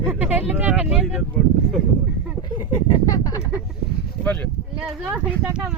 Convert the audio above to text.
એટલે ત્યાં કે બોલ્યો. લે જો, ઈ તો કામ.